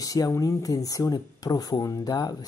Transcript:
Sia un'intenzione profonda.